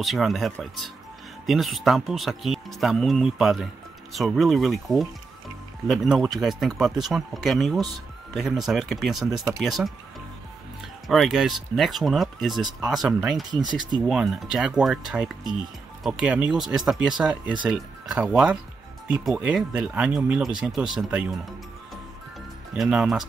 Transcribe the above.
Here on the headlights. Tiene sus tampos aquí. Está muy, muy padre. So really, really cool. Let me know what you guys think about this one. Ok, amigos, déjenme saber qué piensan de esta pieza. Alright guys, next one up is this awesome 1961 Jaguar Type E. Ok amigos, esta pieza es el Jaguar tipo E del año 1961. Miren nada más.